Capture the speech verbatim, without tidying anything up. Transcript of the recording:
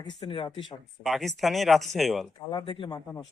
পাকিস্তানি রাতি সব। পাকিস্তানি রাথি শাহিওয়াল। কালার দেখলে মাথা নষ্ট।